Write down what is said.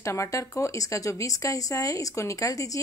टमाटर को इसका जो बीज का हिस्सा है इसको निकाल दीजिए।